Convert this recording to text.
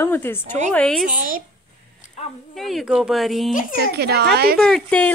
With his toys. Here you go, buddy. Took it off. Happy birthday,